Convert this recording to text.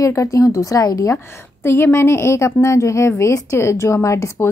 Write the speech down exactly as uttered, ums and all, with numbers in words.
Share करती हूँ दूसरा आइडिया। तो ये मैंने एक अपना जो है वेस्ट जो हमारा डिस्पोज।